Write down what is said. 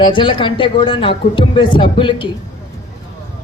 ప్రజల కంటే కూడా నా కుటుంబ సభ్యులకి.